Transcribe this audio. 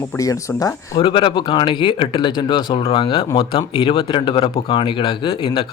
அப்படின்னு சொன்னால் ஒரு பரப்பு காணிக்கு 8 லட்சம் ரூபா சொல்கிறாங்க. மொத்தம் 22 பரப்பு காணி கிடக்கு. இந்த.